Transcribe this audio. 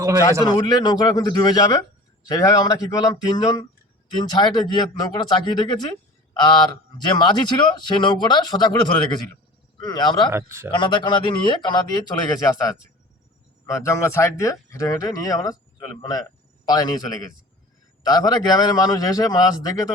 চারজন উঠলে নৌকাটা কিন্তু ডুবে যাবে। সেইভাবে আমরা কী করলাম, তিনজন তিন সাইডে গিয়ে নৌকাটা চাকিয়ে রেখেছি, আর যে মাঝি ছিল সেই নৌকাটা সোজা করে ধরে রেখেছিল। আমরা কানাদা কানা দিয়ে নিয়ে কানা দিয়ে চলে গেছি আস্তে আস্তে, মানে জঙ্গল সাইড দিয়ে হেঁটে হেঁটে নিয়ে আমরা চলে মানে পাড়ে নিয়ে চলে গেছি। তারপরে গ্রামের মানুষ এসে মাছ দেখে তো।